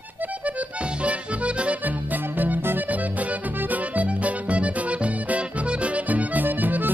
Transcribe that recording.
(no speech)